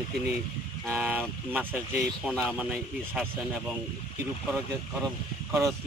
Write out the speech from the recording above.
তিনি মাছের যে পোনা মানে ছাড়ছেন এবং কিরূপ খরচ।